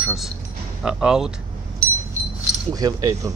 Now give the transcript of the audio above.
Are out. We have 8 of